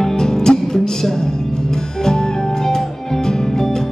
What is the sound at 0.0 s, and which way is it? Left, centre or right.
Music, centre.